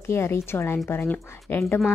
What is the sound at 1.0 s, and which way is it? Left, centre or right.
Speech, left.